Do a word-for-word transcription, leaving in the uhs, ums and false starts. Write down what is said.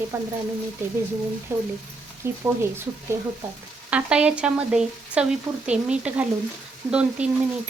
पंधरा मिनिटे भिजवून ठेवले की पोहे सुट्टे होतात. आता याच्यामध्ये चवीपुरते मीठ घालून दोन तीन मिनिटे.